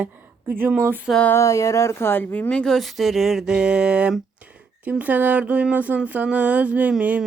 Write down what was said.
Gücüm olsa yarar kalbimi gösterirdim. Kimseler duymasın sana özlemimi.